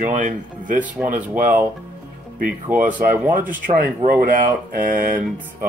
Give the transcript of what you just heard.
Join this one as well, because I want to just try and grow it out and